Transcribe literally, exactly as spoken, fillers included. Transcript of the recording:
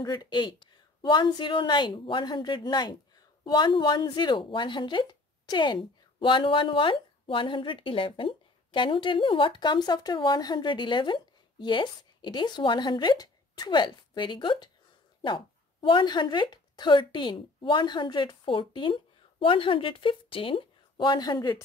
hundred eight, one zero nine, one hundred nine, one one zero, one hundred ten, one one one, one hundred eleven. Can you tell me what comes after one hundred eleven? Yes, it is one hundred twelve. Very good. Now one hundred thirteen, one hundred fourteen, one hundred fifteen, one hundred